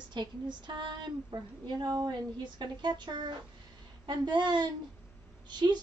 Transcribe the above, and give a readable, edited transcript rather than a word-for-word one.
Taking his time, you know, and he's going to catch her. And then she's